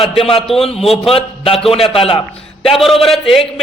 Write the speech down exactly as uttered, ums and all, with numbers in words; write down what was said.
माध्यमातून मोफत दाखवण्यात आला. त्याबरोबरच एक.